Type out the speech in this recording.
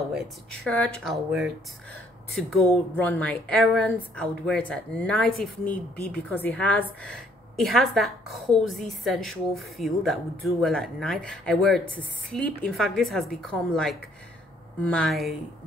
I'll wear it to church. I'll wear it to go run my errands. I would wear it at night if need be, because it has that cozy, sensual feel that would do well at night. I wear it to sleep. In fact, this has become like my